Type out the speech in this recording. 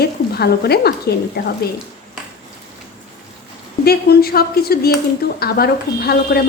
খুব ভালো করে মাখিয়ে নিতে হবে। দেখুন সব কিছু দিয়ে কিন্তু আবারও খুব ভালো করে।